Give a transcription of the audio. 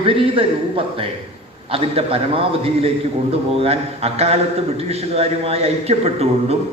വിപരീത രൂപത്തെ അതിന്റെ പരമാവധിയിലേക്ക് കൊണ്ടുപോകാൻ അക്കാലത്ത് ബ്രിട്ടീഷുകാരുമായി ഐക്യപ്പെട്ടുകൊണ്ടും.